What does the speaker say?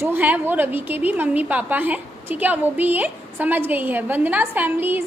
जो हैं वो रवि के भी मम्मी पापा हैं, ठीक है, और वो भी ये समझ गई है। Vandana's family is